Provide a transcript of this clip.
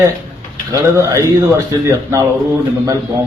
ಕಳೆದ 5 ವರ್ಷದಿಂದ ಯತ್ನಾಳ್ ಅವರು ನಿಮ್ಮ ಮೇಲೆ ಬಾಂಬ್.